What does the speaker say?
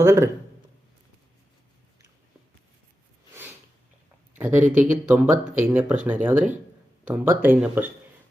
ಹೌದಲ್ರಿ? ಅದೇ ರೀತಿಯಾಗಿ 95ನೇ ಪ್ರಶ್ನೆ ರೀ. ಯಾವ್ದು ರೀ? 95ನೇ ಪ್ರಶ್ನೆ.